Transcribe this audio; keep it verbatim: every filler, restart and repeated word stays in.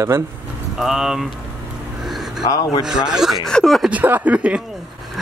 Evan? Um. Oh, we're driving. We're driving.